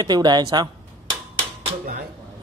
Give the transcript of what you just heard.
Tiêu đề sao? Ngược lại.